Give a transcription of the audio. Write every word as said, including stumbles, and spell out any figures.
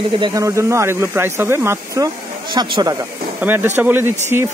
দেখানোর জন্য। আর এগুলো প্রাইস হবে মাত্র সাতশো টাকা। আমি অ্যাড্রেসটা বলে দিচ্ছি।